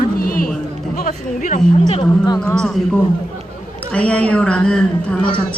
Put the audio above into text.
아니, 그거가 지금 우리랑 네, 반대로 너무너무 갔잖아. 감사드리고 아이아이오라는 단어 자체.